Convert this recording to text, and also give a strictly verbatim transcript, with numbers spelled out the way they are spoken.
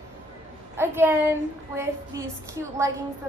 Again, with these cute leggings that